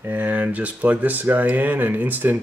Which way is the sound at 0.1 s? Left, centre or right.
Right.